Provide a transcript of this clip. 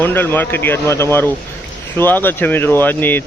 Gondal market યાર્ડમાં તમારું સ્વાગત છે મિત્રો. આજની